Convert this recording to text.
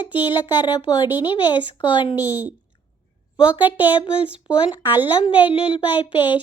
జీలకర్ర పొడిని వేసుకోండి. 1 టేబుల్ స్పూన్ అల్లం వెల్లుల్లిపాయ పేస్ట్.